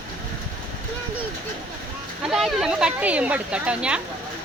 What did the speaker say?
അതായത് നമ്മൾ കട്ട് ചെയ്യുമ്പോൾ എടുക്കാം കേട്ടോ ഞാൻ.